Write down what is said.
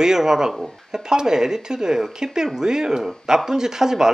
Real 하라고. 힙합의 attitude예요. Keep it real. 나쁜 짓 하지.